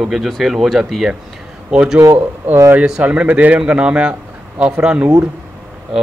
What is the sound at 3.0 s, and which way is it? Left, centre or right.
A man's voice, right.